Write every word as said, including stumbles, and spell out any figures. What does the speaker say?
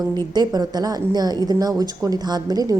ನಿದ್ದೆ ಬರುತ್ತಲ್ಲ, ಇದನ್ನು ಉಜ್ಕೊಂಡಿದ್ದಾದಮೇಲೆ ನೀವು.